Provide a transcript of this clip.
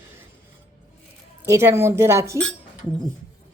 এটার মধ্যে রাখি।